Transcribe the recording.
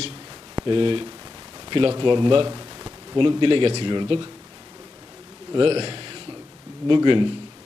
Platformda bunu dile getiriyorduk. Ve bugün